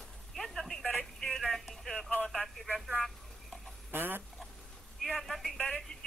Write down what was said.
You have nothing better to do than to call a fast food restaurant? Hmm? You have nothing better to